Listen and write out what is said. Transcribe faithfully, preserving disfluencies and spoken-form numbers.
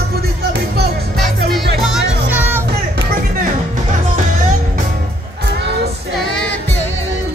For these lovely folks. I said we break it down. Break it down. I said, I'm standing.